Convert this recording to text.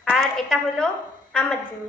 আর এটা হলো আমার জিনিস।